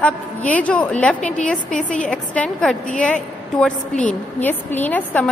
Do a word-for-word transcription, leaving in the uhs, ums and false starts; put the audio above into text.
अब ये जो left interior space है, ये एक्सटेंड करती है टुवर्ड्स स्प्लीन। ये स्प्लीन है, स्टमक।